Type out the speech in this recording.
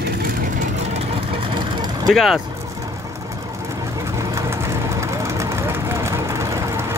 বিকাশ।